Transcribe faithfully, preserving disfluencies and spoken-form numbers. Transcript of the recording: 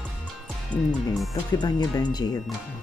Nie, to chyba nie będzie jednak.